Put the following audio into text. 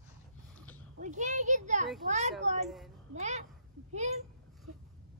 We can't get that black Ricky's so one. good. That, him.